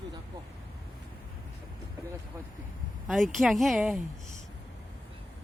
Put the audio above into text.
잡고 내가 잡아줄게. 아이, 그냥 해.